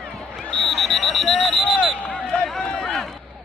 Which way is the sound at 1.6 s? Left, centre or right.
Centre.